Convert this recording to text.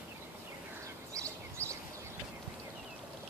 (no speech)